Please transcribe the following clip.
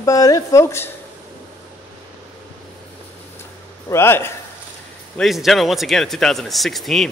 About it, folks. All right. Ladies and gentlemen, once again, a 2016.